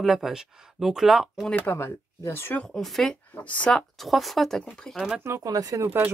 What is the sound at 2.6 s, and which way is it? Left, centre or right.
Speech, centre.